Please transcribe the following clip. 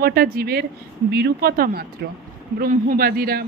জীবের বিরূপতা মাত্র। ব্রহ্মবাদীরা।